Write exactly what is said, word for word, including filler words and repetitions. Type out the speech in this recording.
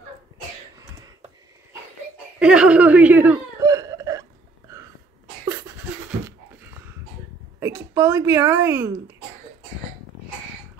No, you. I keep falling behind.